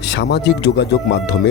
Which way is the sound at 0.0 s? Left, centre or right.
Left.